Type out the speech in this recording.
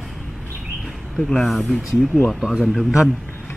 Tức là vị trí của tọa dần hướng thân.